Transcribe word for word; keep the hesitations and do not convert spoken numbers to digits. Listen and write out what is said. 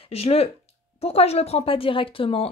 Je le... Pourquoi je ne le prends pas directement?